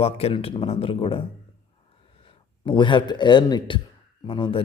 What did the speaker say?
వాక్యాన్ని వింటున్న మనందరం కూడా we have to earn it. మనం దాన్ని.